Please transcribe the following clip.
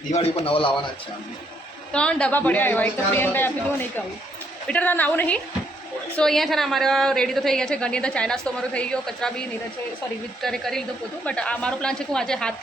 દિવાળી ઉપર નવો લાવવાના જ છે આમ. ત્રણ ડબ્બા પડ્યા એવા, એક તો પ્રિયંકાએ આપી દો, નહીં કહું. પીટર, તાર આવું નહીં. સો અહીંયા છે ને અમારા રેડી તો થઈ ગયા છે ઘરની અંદર. ચાય નાસ્તો અમારો થઈ ગયો, કચરા બી નીરજ, સોરી, વિક્ટરે કરી લીધો પોતું. બટ આ મારો પ્લાન છે કે હું આજે હાથ.